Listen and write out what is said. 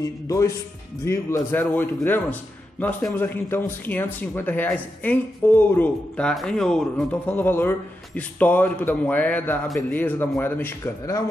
2,08 gramas, nós temos aqui então uns R$ 550 em ouro, tá? Em ouro. Não estamos falando do valor histórico da moeda, a beleza da moeda mexicana. Ela é uma